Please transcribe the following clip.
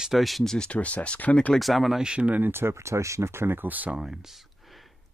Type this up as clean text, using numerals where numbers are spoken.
Stations is to assess clinical examination and interpretation of clinical signs.